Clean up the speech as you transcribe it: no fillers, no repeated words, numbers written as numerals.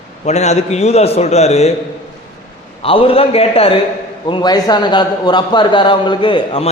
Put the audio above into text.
உடனே அதுக்கு யூதா சொல்றாரு, அவர் தான் கேட்டாரு, உங்க வயசான காலத்து ஒரு அப்பா இருக்காரா உங்களுக்கு? ஆமா.